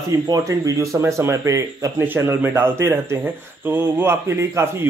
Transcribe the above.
Important video समय समय पे अपने चैनल में डालते रहते हैं, तो वो आपके लिए काफ़ी।